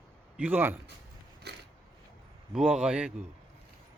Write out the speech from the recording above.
익어가는 무화과의 그.